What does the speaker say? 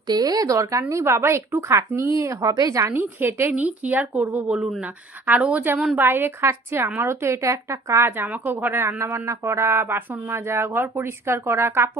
দরকার নেই বাবা, একটু খাটনি হবে জানি, খেটে নিই, কী আর করবো বলুন না। আর ও যেমন বাইরে খাটছে, আমারও তো এটা একটা কাজ, আমাকেও ঘরে রান্নাবান্না করা, বাসন মাজা, ঘর পরিষ্কার করা, কাপড়।